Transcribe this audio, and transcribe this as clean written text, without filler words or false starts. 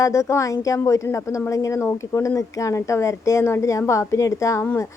അതൊക്കെ വാങ്ങിക്കാൻ പോയിട്ടുണ്ട്. അപ്പോൾ നമ്മളിങ്ങനെ നോക്കിക്കൊണ്ട് നിൽക്കുകയാണ് കേട്ടോ. വരട്ടെ എന്നുകൊണ്ട് ഞാൻ പാപ്പിനെ എടുത്ത് ആ.